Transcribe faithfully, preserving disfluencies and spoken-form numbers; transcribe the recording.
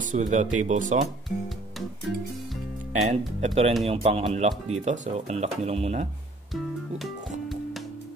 With the table saw. And ito rin yung pang-unlock dito. So unlock nyo lang muna.